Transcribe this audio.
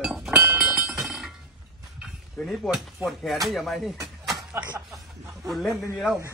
คืนนี้ปวดแขนนี่อย่ามานี่ คุณเล่นไม่มีแล้ว